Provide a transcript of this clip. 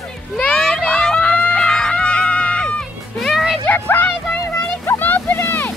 Navy won! Here is your prize. Are you ready? Come open it.